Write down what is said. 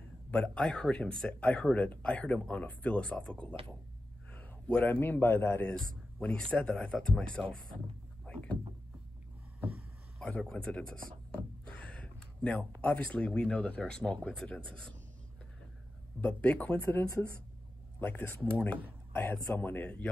But I heard him say, I heard him on a philosophical level. What I mean by that is, when he said that, I thought to myself, like, are there coincidences? Now, obviously, we know that there are small coincidences. But big coincidences? Like this morning, I had someone, a